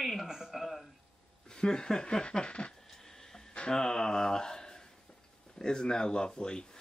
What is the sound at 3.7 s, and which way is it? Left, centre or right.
Speech, centre.